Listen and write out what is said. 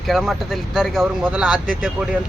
ಕೆಳಮಟ್ಟದಲ್ಲಿ ಇದ್ದವರಿಗೆ ಅವ್ರಿಗೆ ಮೊದಲು ಆದ್ಯತೆ ಕೊಡಿ ಅಂತ.